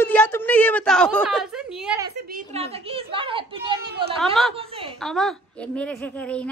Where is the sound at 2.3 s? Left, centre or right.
Centre.